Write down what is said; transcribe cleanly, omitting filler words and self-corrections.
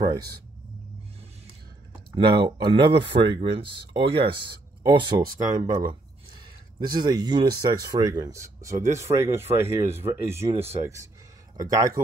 Price. Now, another fragrance. Oh, yes. Also, Sky and Bella. This is a unisex fragrance. So this fragrance right here is unisex. A guy could